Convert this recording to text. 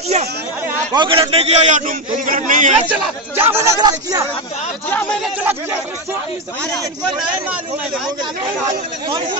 कोई गलत नहीं किया यार, तुम गलत नहीं है। क्या मैंने गलत किया? क्या मैंने गलत किया? अरे इनको नहीं मालूम है।